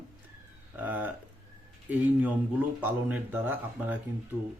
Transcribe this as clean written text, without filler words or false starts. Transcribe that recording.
এই নিয়মগুলো পালনের দ্বারা আপনারা কিন্তু